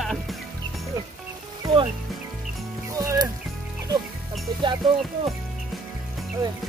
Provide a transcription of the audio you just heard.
Woi. Woi. Aduh, sampai jatuh aku. Woi.